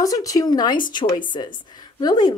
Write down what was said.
Those are two nice choices. Really.